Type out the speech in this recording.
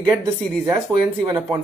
Get the series as 4nC1 upon